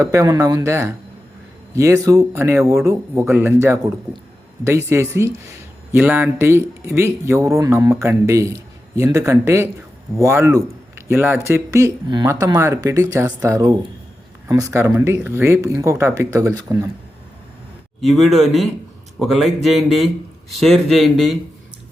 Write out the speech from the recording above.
తప్పేమన్నా ఉందా? యేసు అనేవాడు ఒక లంజా కొడుకు. దయచేసి ఇలాంటివి ఎవరు నమ్మకండి. ఎందుకంటే వాళ్ళు ఇలా చెప్పి మత మార్పిడి చేస్తారు. నమస్కారం అండి. రేపు ఇంకొక టాపిక్తో కలుసుకుందాం. ఈ వీడియోని ఒక లైక్ చేయండి, షేర్ చేయండి.